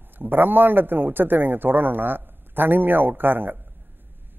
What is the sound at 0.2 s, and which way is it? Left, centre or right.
Speech, right.